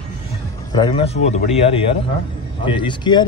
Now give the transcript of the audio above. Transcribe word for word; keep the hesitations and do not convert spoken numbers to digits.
Fragrance बहुत बढ़िया आ रही है यार। हाँ? कि इसकी यार।